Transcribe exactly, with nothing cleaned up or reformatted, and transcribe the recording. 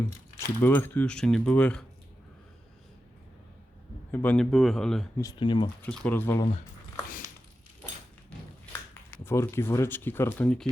Czy byłech tu już, czy nie byłech. Chyba nie byłech, ale nic tu nie ma. Wszystko rozwalone. Worki, woreczki, kartoniki.